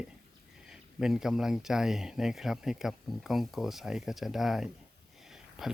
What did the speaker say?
เป็นกำลังใจนะครับให้กับคุณก้องโกไซก็จะได้